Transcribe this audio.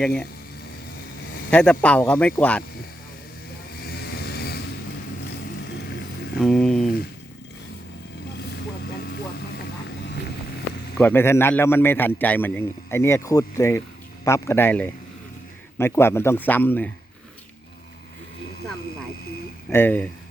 อย่างเงี้ย ใช้แต่เป่าก็ไม่กวาด กวาดไม่ถนัดแล้วมันไม่ทันใจมันอย่างงี้ ไอเนี้ยขูดเลยปั๊บก็ได้เลย ไม้กวาดมันต้องซ้ำเนี่ย ซ้ำหลายที เออ